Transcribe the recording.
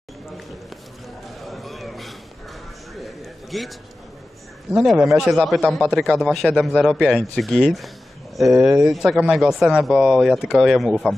Git? No nie wiem, ja się zapytam Patryka 2705, czy git. Czekam na jego ocenę, bo ja tylko jemu ufam.